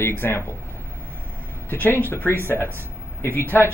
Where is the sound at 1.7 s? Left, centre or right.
Left.